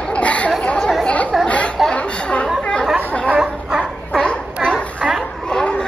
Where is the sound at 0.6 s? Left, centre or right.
Centre.